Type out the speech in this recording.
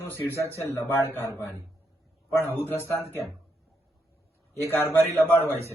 શીર્ષક છે લબાડ કારભારી. પણ આવું દ્રષ્ટાંત કેમ? એ કારભારી લબાડ હોય છે.